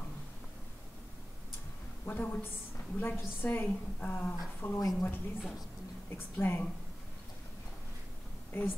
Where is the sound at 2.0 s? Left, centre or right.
Left.